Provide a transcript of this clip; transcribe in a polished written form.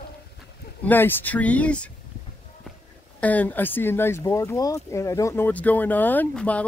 Nice trees. And I see a nice boardwalk, and I don't know what's going on.